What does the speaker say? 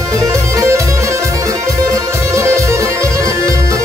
(no speech)